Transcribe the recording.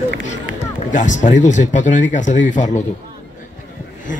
Gaspari, tu sei il padrone di casa, devi farlo tu.